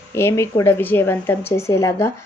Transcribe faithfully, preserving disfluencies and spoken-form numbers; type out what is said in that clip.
ఏమీ కూడా విజయవంతం చేసేలాగా.